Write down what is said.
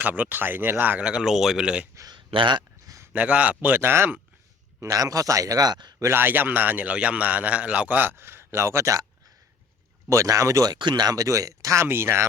ขับรถไถเนี่ยลากแล้วก็โรยไปเลยนะฮะ แล้วก็เปิดน้ำเข้าใส่แล้วก็เวลาย่ำนาเนี่ยเราย่ำนานะฮะเรา ก็จะ เปิดน้ำไปด้วยขึ้นน้ำไปด้วย ถ้ามีน้ำ